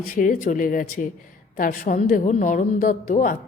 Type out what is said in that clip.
ছেড়ে চলে গেছে। তার সন্দেহ নরেন দত্ত।